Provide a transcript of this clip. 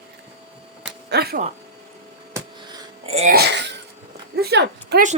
А що? Ну все, короче.